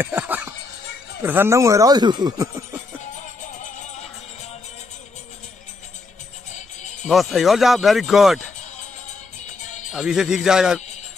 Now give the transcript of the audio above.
प्रसन्न हूँ राजू। बहुत सही, और जा, वेरी गुड। अभी से सीख जाएगा।